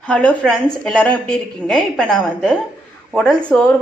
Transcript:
Hello friends, எல்லோரும் எப்படி இருக்கீங்க? இப்போ நான் வந்து உடல் சோர்வு.